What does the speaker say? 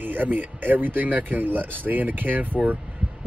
I mean, everything that can stay in the can for